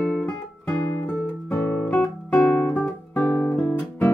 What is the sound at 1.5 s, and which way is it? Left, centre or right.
Guitar, left.